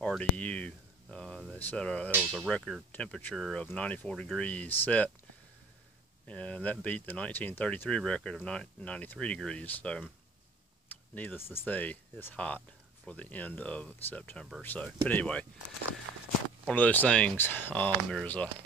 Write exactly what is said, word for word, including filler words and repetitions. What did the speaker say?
R D U. Uh, they set a, it was a record temperature of ninety-four degrees set, and that beat the nineteen thirty-three record of ninety-three degrees. So, needless to say, it's hot for the end of September. So, but anyway, one of those things. Um, there's a